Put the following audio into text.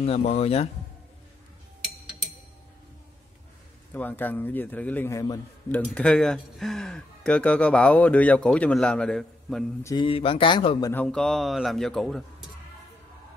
Mọi người nhé. Các bạn cần cái gì thì cứ liên hệ mình, đừng cứ bảo đưa dao cũ cho mình làm là được. Mình chỉ bán cán thôi, mình không có làm dao cũ đâu.